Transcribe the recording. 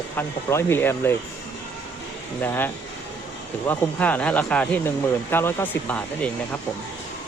6,600 มิลลิแอมเลย นะฮะ ถือว่าคุ้มค่านะฮะราคาที่ 1990 บาทนั่นเองนะครับผม